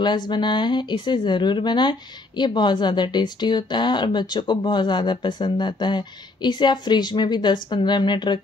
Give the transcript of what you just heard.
Glass बनाया है। इसे ज़रूर बनाएं, ये बहुत ज़्यादा टेस्टी होता है और बच्चों को बहुत ज़्यादा पसंद आता है। इसे आप फ्रिज में भी 10-15 मिनट रख।